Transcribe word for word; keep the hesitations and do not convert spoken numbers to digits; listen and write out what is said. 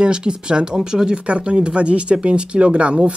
Ciężki sprzęt, on przychodzi w kartonie dwadzieścia pięć kilogramów.